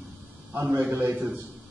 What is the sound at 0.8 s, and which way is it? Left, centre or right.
Speech, right.